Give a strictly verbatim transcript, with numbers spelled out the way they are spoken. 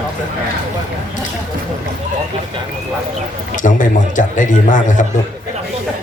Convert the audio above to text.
น้องใบหมอนจัดได้ดีมากเลยครับลูก